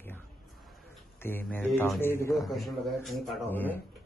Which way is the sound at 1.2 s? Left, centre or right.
Centre.